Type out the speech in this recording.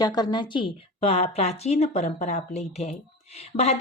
करण्याची प्राचीन परंपरा आपल्या इथे आहे.